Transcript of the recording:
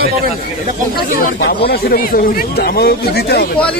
পাবো না সেটা বুঝতে, আমাদের তো দিতে হবে।